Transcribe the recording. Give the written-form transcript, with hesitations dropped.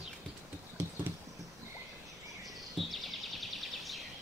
(no speech)